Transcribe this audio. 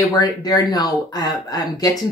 They're now getting